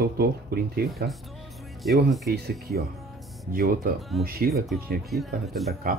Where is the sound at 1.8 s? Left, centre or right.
Centre.